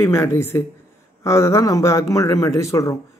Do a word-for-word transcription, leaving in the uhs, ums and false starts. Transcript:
Matrix. அதை தான் நம்ம அக்மெண்டட் மேட்ரிக்ஸ் சொல்கிறோம்.